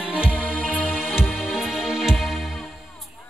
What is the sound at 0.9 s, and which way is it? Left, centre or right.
Music, centre.